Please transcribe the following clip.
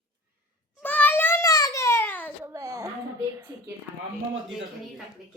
বলো না কে রাখবে। আচ্ছা, দেখছি কে থাকবে। মাম্মা বা দিদা দেখে নিই থাকবে। তারপরে।